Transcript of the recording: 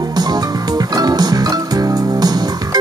(no speech)